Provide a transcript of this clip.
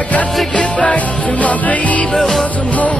Got to get back to my baby once more.